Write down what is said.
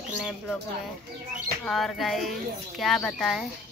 नए ब्लॉग में। और गाइस क्या बताएं।